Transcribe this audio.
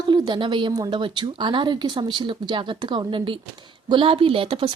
ధన వ్యయం ఉండవచ్చు. అనారోగ్య సమస్యలకు జాగ్రత్తగా ఉండండి. గులాబీ, లేత పసుపు.